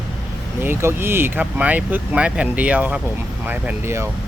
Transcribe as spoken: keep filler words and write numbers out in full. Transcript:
นี่เก้าอี้ครับไม้พึกไม้แผ่นเดียวครับผมไม้แผ่นเดียว